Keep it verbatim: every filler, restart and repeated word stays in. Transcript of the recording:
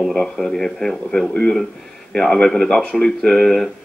Donderdag, die heeft heel veel uren. Ja, en wij vinden het absoluut. Uh,